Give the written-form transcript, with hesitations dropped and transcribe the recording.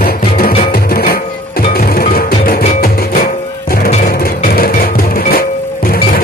(no speech)